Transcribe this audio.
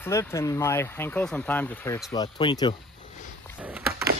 Flipped and my ankle sometimes it hurts, but 22.